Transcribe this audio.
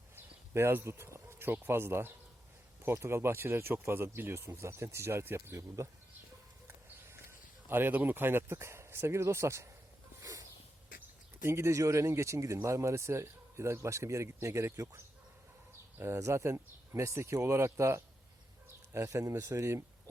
Beyaz dut çok fazla. Portakal bahçeleri çok fazla biliyorsunuz zaten. Ticareti yapılıyor burada. Araya da bunu kaynattık. Sevgili dostlar, İngilizce öğrenin, geçin gidin. Marmaris'e ya da başka bir yere gitmeye gerek yok. Zaten mesleki olarak da efendime söyleyeyim.